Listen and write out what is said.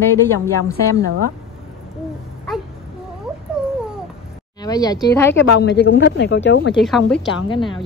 Đi vòng vòng xem nữa. Bây giờ Chi thấy cái bông này Chi cũng thích này cô chú, mà Chi không biết chọn cái nào.